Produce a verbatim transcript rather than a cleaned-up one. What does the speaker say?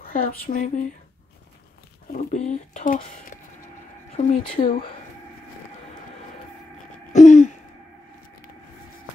Perhaps maybe it'll be tough for me too.